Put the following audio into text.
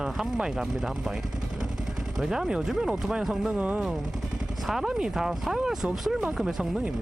한 방에 갑니다. 한 방에. 왜냐하면 요즘에는 오토바이 성능은 사람이 다 사용할 수 없을 만큼의 성능입니다.